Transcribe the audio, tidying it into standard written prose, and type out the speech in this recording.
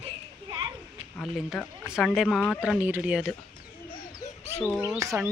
ಅಲ್ಲಿಂದ ಸಂಡೇ ಮಾತ್ರ ನೀರು ಹಿಡಿಯೋದು. So Sunday.